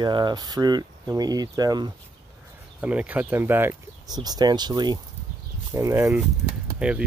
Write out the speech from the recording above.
Fruit and we eat them. I'm going to cut them back substantially. And then I have these.